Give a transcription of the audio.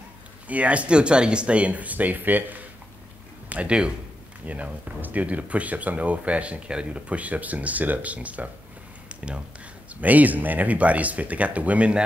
Yeah, I still try to stay fit. I do, you know. I still do the push-ups. I'm the old-fashioned cat. I do the push-ups and the sit-ups and stuff. You know, it's amazing, man. Everybody's fit. They got the women now.